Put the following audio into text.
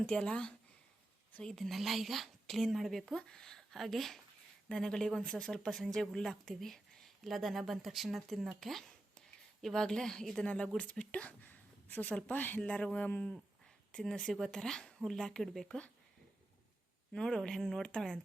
ಅಂತೀಯಲ್ಲ. So ಇದನ್ನೆಲ್ಲ ಈಗ clean ಮಾಡಬೇಕು. ಹಾಗೆ ದನಗಳಿಗೆ ಒಂದು ಸ್ವಲ್ಪ ಸಂಜೆ ಹುಲ್ಲು ಹಾಕ್ತೀವಿ, ಎಲ್ಲ ದನ ಬಂದ ತಕ್ಷಣ ತಿನ್ನೋಕ್ಕೆ. ಇವಾಗಲೇ ಇದನ್ನೆಲ್ಲ ಗುಡಿಸ್ಬಿಟ್ಟು ಸೊ ಸ್ವಲ್ಪ ಎಲ್ಲರೂ ತಿನ್ನೋ ಸಿಗೋ ಥರ ಹುಲ್ಲು ಹಾಕಿಡಬೇಕು. ನೋಡು ಅವಳು ಹೆಂಗೆ ನೋಡ್ತಾಳೆ ಅಂತ.